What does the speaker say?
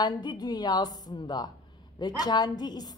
Kendi dünyasında ve kendi